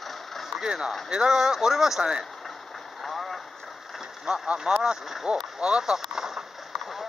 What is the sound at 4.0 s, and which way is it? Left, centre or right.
Vehicle, centre.